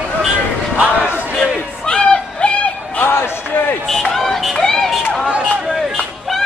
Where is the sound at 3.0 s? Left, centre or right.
Left.